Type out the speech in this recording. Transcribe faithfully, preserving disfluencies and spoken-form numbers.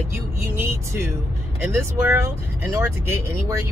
You, you need to, in this world, in order to get anywhere you